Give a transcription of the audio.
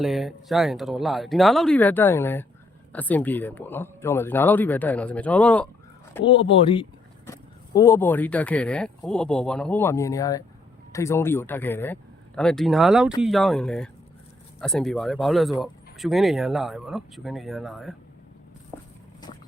လည်းရရင်တော်တော်လှတယ်ဒီနားလောက်ထိပဲတက်ရင်လည်းအဆင်ပြေတယ်ပေါ့နော်ပြောမယ်ဒီနားလောက်ထိပဲတက်ရင်တော့အဆင်ပြေ။ကျွန်တော်တို့ကတော့ဟိုးအပေါ်ထိတက်ခဲ့တယ်ဟိုးအပေါ်ပေါ့နော်ဟိုးမှာမြင်နေရတဲ့ထိပ်ဆုံးထိကိုတက်ခဲ့တယ်ဒါပေမဲ့ဒီနားလောက်ထိရောက်ရင်လည်းအဆင်ပြေပါတယ်ဘာလို့လဲဆိုတော့ရှုခင်းတွေရမ်းလှတယ်ပေါ့နော်ရှုခင်းတွေရမ်းလှတယ်။